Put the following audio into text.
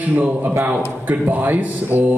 About goodbyes or